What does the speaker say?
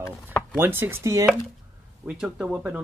160 in. We took the whooping on.